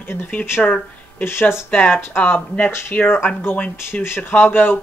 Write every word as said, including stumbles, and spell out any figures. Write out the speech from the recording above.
in the future. It's just that um, next year I'm going to Chicago.